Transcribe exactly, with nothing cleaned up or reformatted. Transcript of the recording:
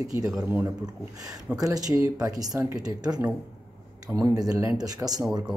کی د غرمو نه پټ کو. نو کله چې پاکستان کې ټریکټر نو او موږ نیدرلینډ ته شکست نه ورکاو.